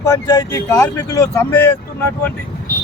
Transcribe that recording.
పంచాయతీ కార్మికులు సమ్మె చేస్తున్నటువంటి.